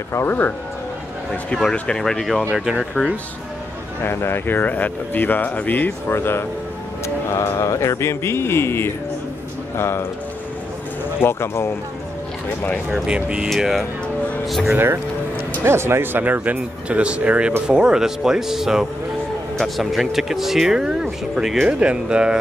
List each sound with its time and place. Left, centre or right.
0.3 s speech: left
1.6 s speech: centre
2.5 s speech: centre
2.8 s speech: centre
4.0 s speech: left
6.1 s speech: left
7.3 s speech: left
11.1 s speech: left
13.0 s speech: centre
15.6 s speech: right; by 21.6 s centre
21.6 s speech: centre